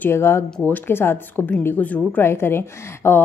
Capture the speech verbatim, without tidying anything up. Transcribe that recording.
गोश्त के साथ इसको भिंडी को ज़रूर ट्राई करें। और।